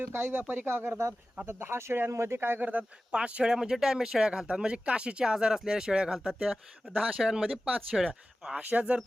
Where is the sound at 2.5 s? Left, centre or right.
Right.